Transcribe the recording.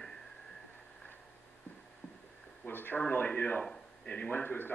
Was terminally ill, and he went to his